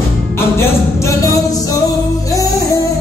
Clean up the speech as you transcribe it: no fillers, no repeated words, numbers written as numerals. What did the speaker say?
I'm just another soul.